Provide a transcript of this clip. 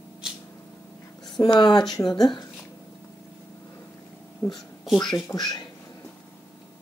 Смачно, да? Кушай, кушай.